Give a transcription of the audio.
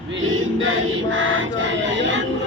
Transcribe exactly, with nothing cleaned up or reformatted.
Vindhya Himachal.